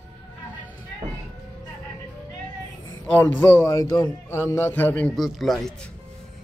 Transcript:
Although I'm not having good light.